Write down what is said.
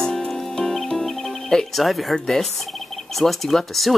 Hey, so have you heard this? Celestia left a